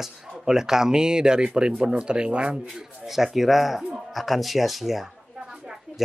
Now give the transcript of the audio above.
Oleh kami dari Perhimpunan Dokter Hewan, saya kira akan sia-sia.